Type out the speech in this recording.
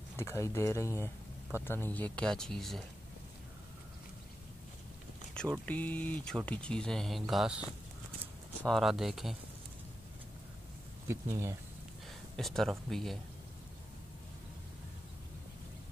दिखाई दे रही हैं, पता नहीं ये क्या चीज़ है। छोटी छोटी चीज़ें हैं, घास सारा देखें कितनी है। इस तरफ भी है।